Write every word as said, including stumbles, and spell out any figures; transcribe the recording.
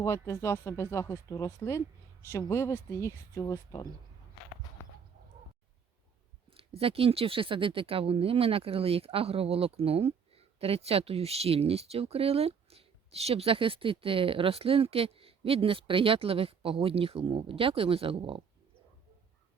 Засоби захисту рослин, щоб вивести їх з цього стану. Закінчивши садити кавуни, ми накрили їх агроволокном, тридцятою щільністю вкрили, щоб захистити рослинки від несприятливих погодних умов. Дякуємо за увагу.